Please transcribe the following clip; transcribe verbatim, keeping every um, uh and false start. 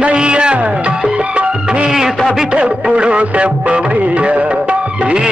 అయ్యా నీ సవితెప్పుడో చెప్పవయ్యా.